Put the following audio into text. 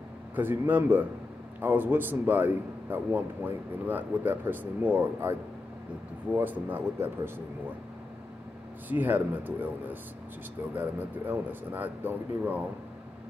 Because remember, I was with somebody at one point, and I'm not with that person anymore. I divorced, I'm not with that person anymore. She had a mental illness. She still got a mental illness. And I don't get me wrong,